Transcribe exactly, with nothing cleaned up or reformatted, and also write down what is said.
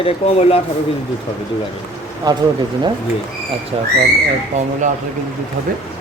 এটা কম হলে আঠারো কেজি দুধ হবে দুবারে। আঠারো কেজি না? জি। আচ্ছা, কম কম হলে আঠারো কেজি দুধ হবে।